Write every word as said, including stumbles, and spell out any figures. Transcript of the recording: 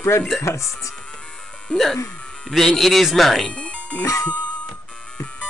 Bread crust. No. Then it is mine.